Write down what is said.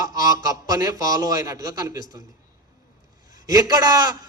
ఆ కప్పనే ఫాలో అయినట్టుగా కనిపిస్తుంది. ఎక్కడ?